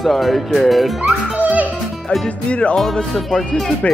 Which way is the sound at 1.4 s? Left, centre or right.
Right.